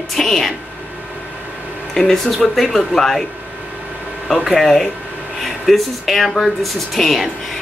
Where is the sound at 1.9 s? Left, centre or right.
Centre.